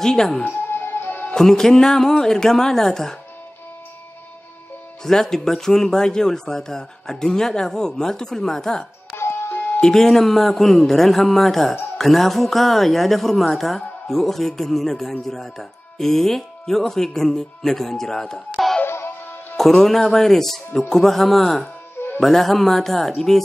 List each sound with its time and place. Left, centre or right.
0.0 s speech: centre
0.4 s music: left
1.3 s speech: centre
5.0 s speech: centre
9.1 s music: left
9.8 s speech: centre
18.9 s music: left
19.5 s speech: centre
21.9 s music: left
22.2 s speech: centre